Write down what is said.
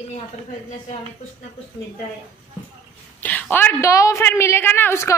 यहाँ पर खरीदने से हमें कुछ ना कुछ मिलता है। और दो ऑफर मिलेगा ना उसको।